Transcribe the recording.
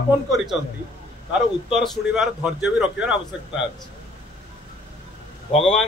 କରିଛନ୍ତି, ତାର ଉତ୍ତର ଶୁଣିବାର ଧୈର୍ଯ୍ୟ ବି ରଖିବାର ଆବଶ୍ୟକତା ଅଛି। ଭଗବାନ।